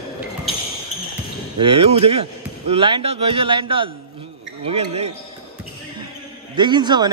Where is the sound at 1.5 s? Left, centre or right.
Centre.